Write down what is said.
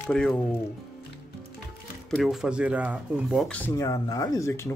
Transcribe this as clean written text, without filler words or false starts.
Para eu fazer a unboxing, a análise aqui no